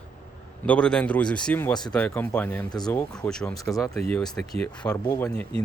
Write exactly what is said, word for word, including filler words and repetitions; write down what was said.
Добрий день, друзі, всім! Вас вітає компанія М Т З ОК. Хочу вам сказати, є ось такі фарбовані і